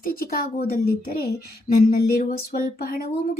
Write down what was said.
ಚಿಕಾಗೋದಲ್ಲಿದ್ದರೆ ನನ್ನಲ್ಲಿರುವ ಸ್ವಲ್ಪ ಹಣವೂ.